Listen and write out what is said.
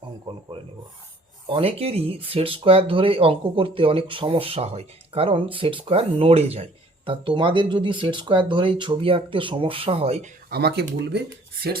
অঙ্কন করে নেব। অনেকেরই সেট স্কোয়ার ধরে অঙ্ক করতে অনেক সমস্যা হয়, কারণ সেট স্কোয়ার নড়ে যায়। তা তোমাদের যদি সেট স্কোয়ার ধরেই ছবি আঁকতে সমস্যা হয়, আমাকে বলবে। সেট।